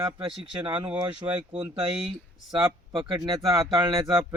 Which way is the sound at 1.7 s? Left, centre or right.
Right.